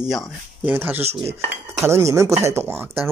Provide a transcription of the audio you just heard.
一样的，因为它是属于，可能你们不太懂啊，但是。